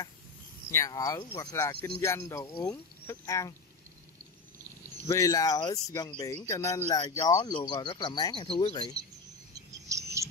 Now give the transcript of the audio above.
Nhà ở hoặc là kinh doanh đồ uống, thức ăn. Vì là ở gần biển cho nên là gió lùa vào rất là mát nha thưa quý vị.